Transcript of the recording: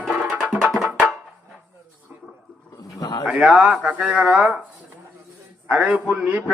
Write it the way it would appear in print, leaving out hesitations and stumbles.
అయ్యా కక్కయ్య గారు, అరే ఇప్పుడు నీ.